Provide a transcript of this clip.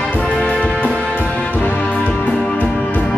(no speech)